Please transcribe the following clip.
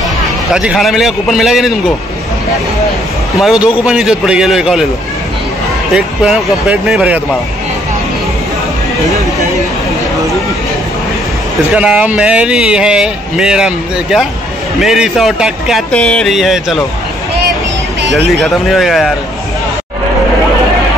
चाची खाना मिलेगा? कूपन मिलेगा नहीं तुमको? तुम्हारे को 2 कूपन की जरूरत पड़ेगी, लो एक और ले लो, एक पेट नहीं भरेगा तुम्हारा। इसका नाम मेरी है, मेरा क्या, मेरी 100 टक्का तेरी है। चलो जल्दी खत्म नहीं होएगा यार।